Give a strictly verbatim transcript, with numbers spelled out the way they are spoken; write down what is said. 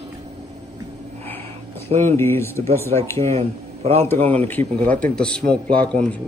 Clean these the best that I can, but I don't think I'm gonna keep them because I think the smoke black ones